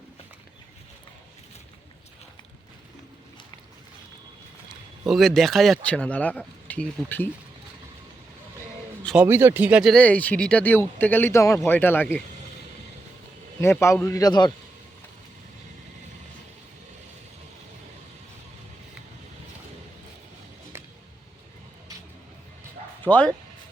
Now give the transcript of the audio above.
ওকে দেখা যাচ্ছে না, দাঁড়া ঠিক উঠি। সবই তো ঠিক আছে রে, এই সিঁড়িটা দিয়ে উঠতে গেলেই তো আমার ভয়টা লাগে। নে পাউরুটিটা ধর। চল।